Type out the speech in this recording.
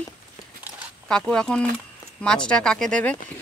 কাকু এখন মাছটা কাকে দেবে?